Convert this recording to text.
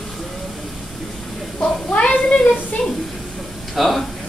Well, why isn't it a sink? Huh?